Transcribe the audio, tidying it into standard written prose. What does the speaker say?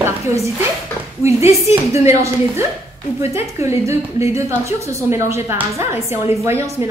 Par curiosité, où il décide de mélanger les deux, ou peut-être que les deux peintures se sont mélangées par hasard et c'est en les voyant se mélanger.